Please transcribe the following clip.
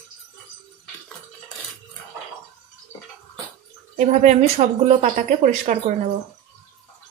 এভাবে আমি সবগুলো পাতাকে পরিষ্কার করে নেব।